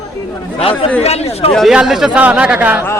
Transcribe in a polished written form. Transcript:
4200 চাওয়া না কাকা?